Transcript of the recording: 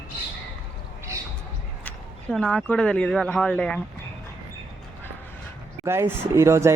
So నాకు కూడా తెలియదు వాళ్ళ హాలిడే అని. గైస్, ఈరోజు.